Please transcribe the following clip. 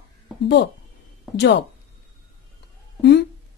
B, job. M.